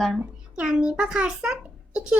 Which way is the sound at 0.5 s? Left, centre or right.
Centre.